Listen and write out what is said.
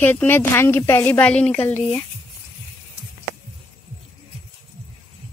खेत में धान की पहली बाली निकल रही है।